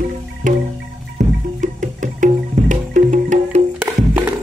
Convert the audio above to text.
(no speech)